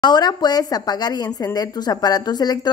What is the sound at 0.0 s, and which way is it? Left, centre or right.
A woman's voice, left.